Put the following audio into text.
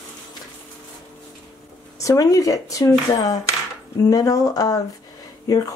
So when you get to the middle of your